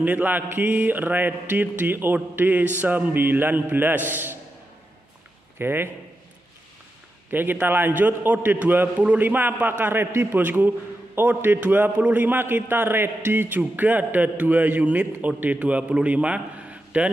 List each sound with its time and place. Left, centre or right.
0.0 s a man's voice: right
5.6 s a man's voice: right
7.2 s a man's voice: right